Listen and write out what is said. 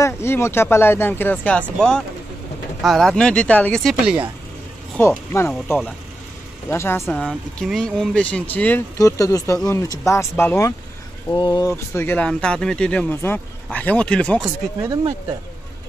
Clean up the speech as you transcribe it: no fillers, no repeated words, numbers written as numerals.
И mo kapalakdan краска si bor. Ha, родной detaliga sepilgan. Xo'p, mana o'rtoqlar. Yashasin. 2015-yil, 4 ta do'stlar, 13 bars balon. Xo'p, стойка larni taqdim etadigan bo'lsam, aka, bu telefon qizib ketmaydimi bu yerda?